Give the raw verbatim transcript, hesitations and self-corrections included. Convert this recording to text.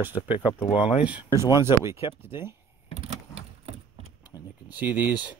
To pick up the walleyes. Here's the ones that we kept today. And you can see these.